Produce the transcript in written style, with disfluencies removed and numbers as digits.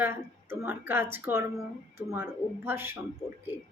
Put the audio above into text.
তোমার কাজকর্ম, তোমার অভ্যাস সম্পর্কে।